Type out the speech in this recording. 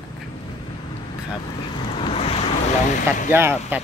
ครับ ลองตัดหญ้าตัด